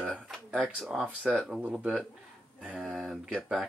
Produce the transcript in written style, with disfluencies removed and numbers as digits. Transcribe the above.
X offset a little bit and get back.